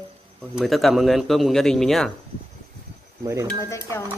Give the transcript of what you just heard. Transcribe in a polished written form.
Mời tất cả mọi người ăn cơm cùng gia đình mình nhá. Mời đây. Mời tất cả.